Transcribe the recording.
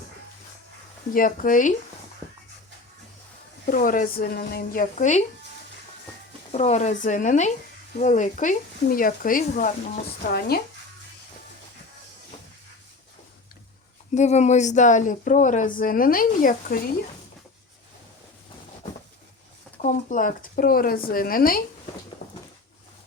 М'який, прорезинений, м'який, прорезинений, великий, м'який, в гарному стані. Дивимось далі. Прорезинений, м'який. Комплект прорезинений.